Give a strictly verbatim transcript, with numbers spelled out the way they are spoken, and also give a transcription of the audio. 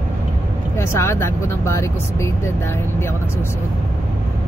Kaya sa akin, dami ko ng varicose vein din dahil hindi ako nagsusuot.